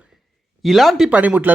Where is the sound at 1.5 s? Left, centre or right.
Right.